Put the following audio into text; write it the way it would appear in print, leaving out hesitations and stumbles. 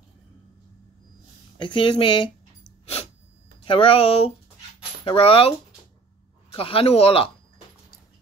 Excuse me. Hello? Hello? Ka hanu ola.